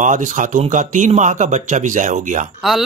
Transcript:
बाद इस खातून का 3 माह का बच्चा भी ज़ाया हो गया।